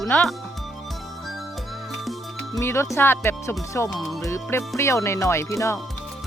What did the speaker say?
เนาะ มีรสชาติแบบส้มๆ หรือเปรี้ยวๆ หน่อยๆ พี่น้อง